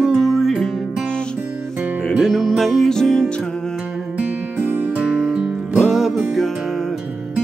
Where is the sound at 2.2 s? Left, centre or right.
Centre.